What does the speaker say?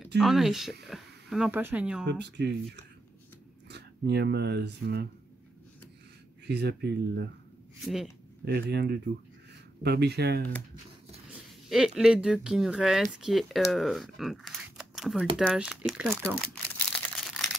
On a non, pas shiny. Obscur. Miamasme. Chrysapile. Et rien du tout. Barbichard. Et les deux qui nous restent, qui est voltage éclatant.